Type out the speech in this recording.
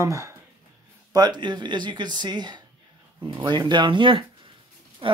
But as you can see, I'm gonna lay them down here.